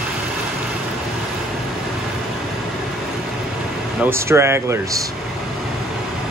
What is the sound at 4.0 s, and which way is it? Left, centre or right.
Speech, centre.